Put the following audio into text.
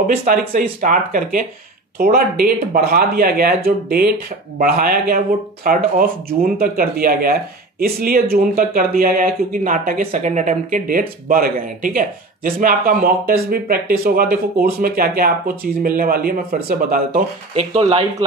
24 तारीख से ही स्टार्ट करके थोड़ा डेट बढ़ा दिया गया है। जो डेट बढ़ाया गया है वो 3 जून तक कर दिया गया है। इसलिए जून तक कर दिया गया है क्योंकि नाटा के सेकंड अटेम्प्ट के डेट्स बढ़ गए हैं, ठीक है। जिसमें आपका मॉक टेस्ट भी प्रैक्टिस होगा। देखो कोर्स में क्या क्या आपको चीज मिलने वाली है, मैं फिर से बता देता हूँ। एक तो लाइव